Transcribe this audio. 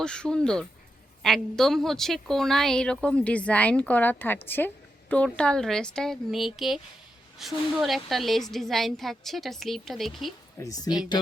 সুন্দর, একদম হচ্ছে কোনা এইরকম ডিজাইন করা থাকছে। টোটাল ড্রেসটা নেকে সুন্দর একটা লেস ডিজাইন থাকছে। এটা স্লিভটা দেখি। এই স্লিভটা।